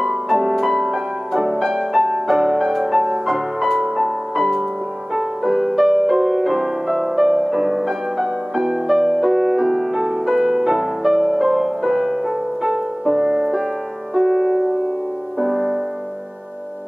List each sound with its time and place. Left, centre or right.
0.0 s music: centre